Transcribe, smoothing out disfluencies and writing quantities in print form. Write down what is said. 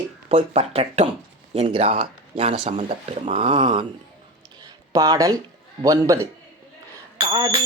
போய் பற்றட்டும் என்கிறார் ஞானசம்பந்த பெருமான். பாடல் 9.